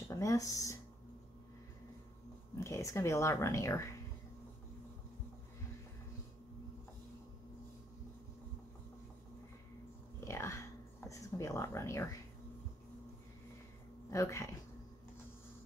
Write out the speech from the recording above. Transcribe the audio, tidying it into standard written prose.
Of a mess. Okay, it's gonna be a lot runnier. Yeah, this is gonna be a lot runnier. Okay.